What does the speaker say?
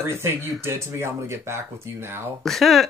Everything you did to me, I'm going to get back with you now.